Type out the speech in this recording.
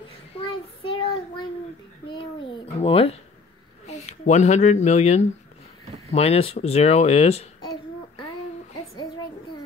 1 0 1 million. What? 100 million minus 0 is? It's right now.